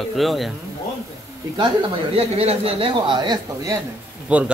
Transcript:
Criolla. Y casi la mayoría que viene así de lejos, a esto viene. Por